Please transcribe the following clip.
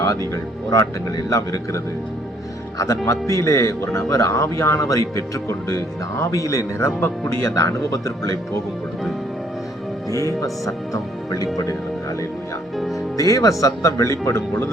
வியாதிகள், போராட்டங்கள் எல்லாம் இருக்கிறது. அதன் மத்தியிலே ஒரு நபர் ஆவியானவரை பெற்றுக்கொண்டு இந்த ஆவியிலே நிரம்பக்கூடிய அந்த அனுபவத்திற்குள்ளே போகும் பொழுது தேவ சத்தம் வெளிப்படுகிறது. அல்லேலூயா. தேவ சத்தம் வெளிப்படும் பொழுது.